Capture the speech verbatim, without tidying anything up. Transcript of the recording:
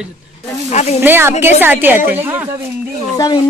नहीं, आपके साथ ही आते हैं. सब.